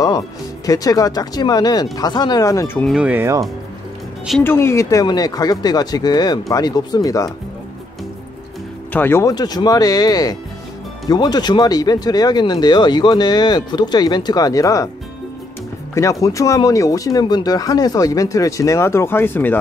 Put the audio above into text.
개체가 작지만은 다산을 하는 종류예요. 신종이기 때문에 가격대가 지금 많이 높습니다. 자, 요번 주 주말에 이벤트를 해야겠는데요. 이거는 구독자 이벤트가 아니라 그냥 곤충하모니 오시는 분들 한해서 이벤트를 진행하도록 하겠습니다.